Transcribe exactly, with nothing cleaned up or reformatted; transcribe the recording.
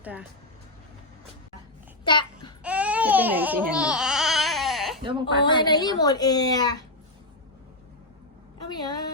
จ้ะ จะ เฮ็ดจังไดสิเห็น เดี๋ยวมึง โอ้ยในรีโมทแอร์ เอาไปยัง